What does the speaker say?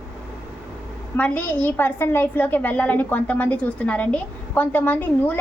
మళ్ళీ ఈ పర్సన్ లైఫ్లోకి వెళ్ళాలని కొంతమంది చూస్తున్నారండి. కొంతమంది న్యూ.